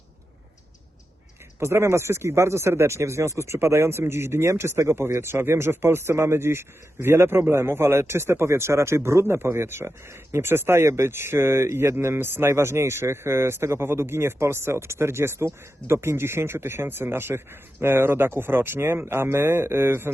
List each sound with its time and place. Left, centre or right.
1.5 s speech: right